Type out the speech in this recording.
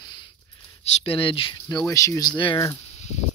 Spinach, no issues there.